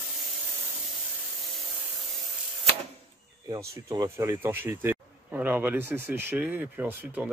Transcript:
Et ensuite, on va faire l'étanchéité. Voilà, on va laisser sécher et puis ensuite on